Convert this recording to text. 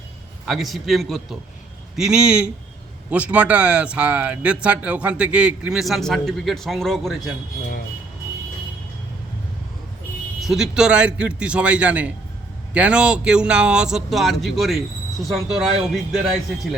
আগে সিপিএম করতো, তিনি পোস্টমর্টম ডেথ ওখান থেকে ক্রিমেশন সার্টিফিকেট সংগ্রহ করেছেন। সুদীপ্ত রায়ের কীর্তি সবাই জানে। কেন কেউ না হওয়া সত্ত্বেও আর্জি করে সুশান্ত রায়, অভিজ্ঞ রায় এসেছিলেন।